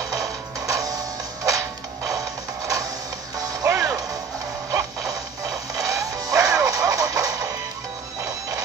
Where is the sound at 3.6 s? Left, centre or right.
Right.